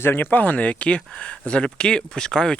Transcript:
Підземні пагони, які залюбки пускають.